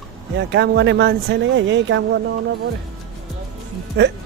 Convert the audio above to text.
यहाँ काम गर्ने मान्छे छैन क्या, यहीँ काम गर्न आउनु पऱ्यो।